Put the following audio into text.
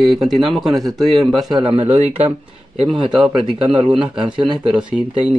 Continuamos con nuestro estudio en base a la melódica. Hemos estado practicando algunas canciones, pero sin técnica.